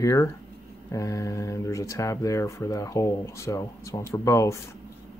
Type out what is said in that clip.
Here, and there's a tab there for that hole, so it's one for both.